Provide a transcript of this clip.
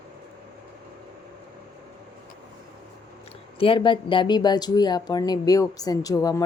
ત્યારબાદ ડાબી બાજુએ આપણને બે ઓપ્શન જોવા મળે.